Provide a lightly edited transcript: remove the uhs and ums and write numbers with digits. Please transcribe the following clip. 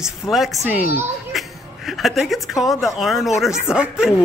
He's flexing. I think it's called the Arnold or something.